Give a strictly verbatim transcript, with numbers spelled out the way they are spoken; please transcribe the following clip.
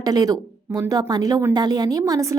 లేదు, ముందు ఆ పనిలో ఉండాలి అని మనసులో.